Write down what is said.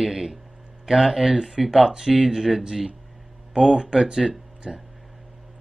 Quand elle fut partie, je dis : Pauvre petite!